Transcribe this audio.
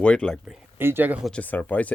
Wait লাগবে। এই জায়গা হচ্ছে সারপ্রাইজ।